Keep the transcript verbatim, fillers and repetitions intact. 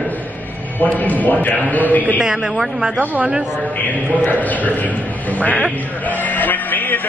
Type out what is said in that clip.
twenty-one. Download the Good thing I've been working my double unders. And workout description from With me.